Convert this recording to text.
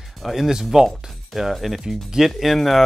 In this vault. And if you get in